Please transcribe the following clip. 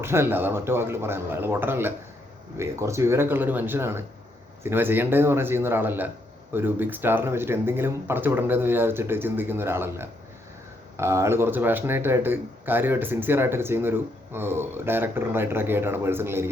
പൊട്ടനല്ല, അതാണ് ഒറ്റ വാക്കിൽ പറയാനുള്ളത്. അയാൾ പൊട്ടനല്ല, കുറച്ച് വിവരമൊക്കെ ഉള്ളൊരു മനുഷ്യനാണ്. സിനിമ ചെയ്യണ്ടേന്ന് പറഞ്ഞാൽ ചെയ്യുന്ന ഒരാളല്ല. ഒരു ബിഗ് സ്റ്റാറിനെ വെച്ചിട്ട് എന്തെങ്കിലും പടച്ചു വിടണ്ടേന്ന് വിചാരിച്ചിട്ട് ചിന്തിക്കുന്ന ഒരാളല്ല. ആൾ കുറച്ച് പാഷനേറ്റായിട്ട് കാര്യമായിട്ട് സിൻസിയറായിട്ടൊക്കെ ചെയ്യുന്നൊരു ഡയറക്ടറും റൈറ്ററൊക്കെ ആയിട്ടാണ് പേഴ്സണലി എനിക്ക്.